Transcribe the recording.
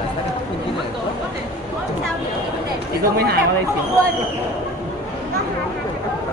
Chị Dung mới Hà vào đây xíu.